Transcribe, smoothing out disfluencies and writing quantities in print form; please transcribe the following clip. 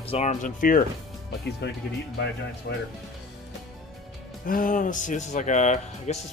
His arms in fear, like he's going to get eaten by a giant spider. Let's see, this is like a, I guess this